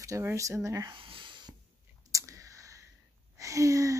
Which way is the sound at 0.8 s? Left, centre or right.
Right.